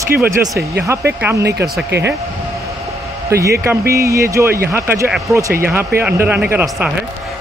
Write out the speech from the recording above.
उसकी वजह से यहाँ पे काम नहीं कर सके हैं। तो ये काम भी, ये जो यहाँ का जो अप्रोच है, यहाँ पे अंदर आने का रास्ता है।